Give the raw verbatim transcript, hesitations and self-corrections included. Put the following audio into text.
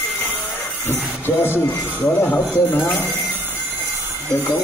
Jesse, you want to help them out? They're going.